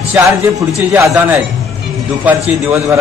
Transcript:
चार जे पुढचे जे अजान आहेत दुपारची, दिवसभरात.